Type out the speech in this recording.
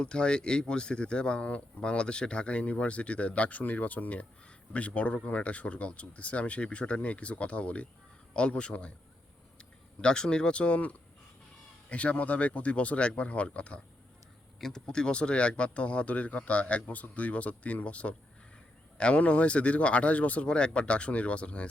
বলতে হয় এই পরিস্থিতিতে বাংলাদেশে ঢাকা ইউনিভার্সিটিতে ডাকসু নির্বাচন নিয়ে বেশ বড় রকমের একটা শোরগোল চলতেছে। আমি সেই বিষয়টা নিয়ে কিছু কথা বলি অল্প সময়ে। ডাকসু নির্বাচন হিসাব মোতাবেক প্রতি বছরে একবার হওয়ার কথা, কিন্তু প্রতি বছরে একবার তো হওয়া দূরের কথা, 1 বছর, 2 বছর, 3 বছর, এমনও হয়েছে দীর্ঘ 28 বছর পরে একবার ডাকসু নির্বাচন হয়েছে।